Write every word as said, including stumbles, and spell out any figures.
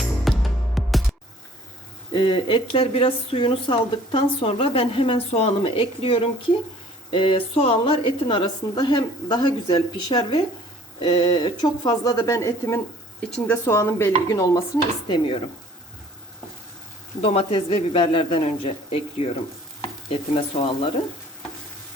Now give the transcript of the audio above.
Etler biraz suyunu saldıktan sonra ben hemen soğanımı ekliyorum ki e, soğanlar etin arasında hem daha güzel pişer ve e, çok fazla da ben etimin içinde soğanın belirgin olmasını istemiyorum. Domates ve biberlerden önce ekliyorum etime soğanları.